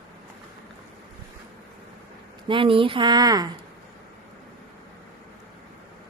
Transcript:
หน้านี้ค่ะ